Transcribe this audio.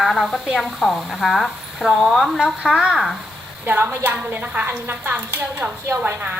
เราก็เตรียมของนะคะ พร้อมแล้วค่ะ เดี๋ยวเรามายำกันเลยนะคะ อันนี้น้ำตาลเคี่ยวที่เราเคี่ยวไว้นะ